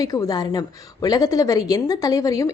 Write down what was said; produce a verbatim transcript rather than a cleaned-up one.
உதாரணம். உலகத்துல வேற எந்த தலைவரையும்.